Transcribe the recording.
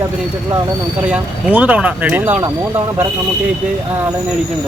അഭിനയിച്ചിട്ടുള്ള ആളെ നമുക്കറിയാം. 3 തവണ നേടി. മൂന്ന് തവണ ഭരത് മമ്മൂട്ടിയായിട്ട് ആളെ നേടിയിട്ടുണ്ട്.